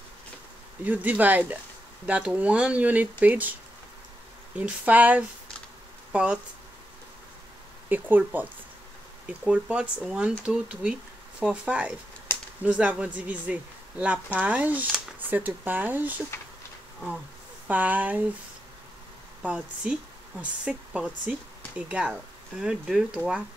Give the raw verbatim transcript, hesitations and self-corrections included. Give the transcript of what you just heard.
You divide that one unit page in five parts, equal parts. Equal parts, one, two, three, four, five. Nous avons divisé la page, cette page, en five parties, en cinq parties égales. un, deux, trois,